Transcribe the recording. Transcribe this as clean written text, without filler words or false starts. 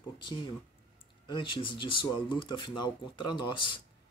Pouquinho antes de sua luta final contra nós.